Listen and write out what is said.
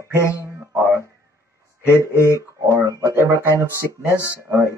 Pain or headache or whatever kind of sickness.